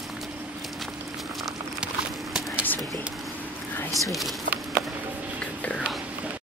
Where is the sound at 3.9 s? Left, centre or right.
Centre.